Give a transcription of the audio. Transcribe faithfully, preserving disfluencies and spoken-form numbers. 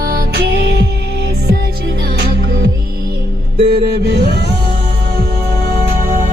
के सजदा कोई। तेरे बिना।